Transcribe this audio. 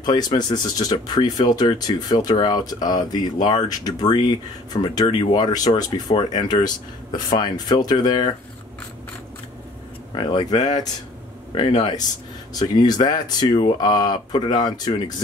Placements. This is just a prefilter to filter out the large debris from a dirty water source before it enters the fine filter there. Right, like that. Very nice. So you can use that to put it onto an existing